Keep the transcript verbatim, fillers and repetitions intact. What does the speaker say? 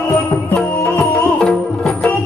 (no speech)